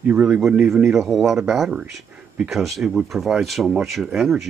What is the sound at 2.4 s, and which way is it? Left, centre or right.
Speech, centre.